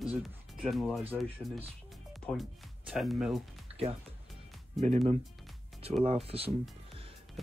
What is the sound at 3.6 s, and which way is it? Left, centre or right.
Music, centre.